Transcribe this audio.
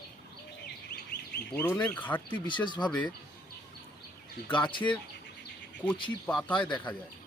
বোরনের ঘাটতি বিশেষভাবে গাছের কচি পাতায় দেখা যায়।